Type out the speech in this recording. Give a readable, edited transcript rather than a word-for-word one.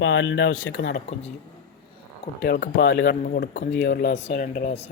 പാലിന്റെ ആവശ്യമൊക്കെ നടക്കുകയും ചെയ്യും. കുട്ടികൾക്ക് പാൽ കറന്ന് കൊടുക്കുകയും ചെയ്യാം, ഒരു ഗ്ലാസ്സോ രണ്ട് ഗ്ലാസ്സോ.